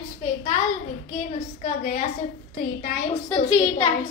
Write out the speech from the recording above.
फेंका, लेकिन उसका गया सिर्फ 3 टाइम्स। उसने 3 टाइम्स।